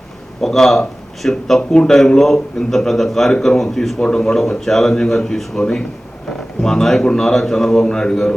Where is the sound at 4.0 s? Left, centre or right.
Centre.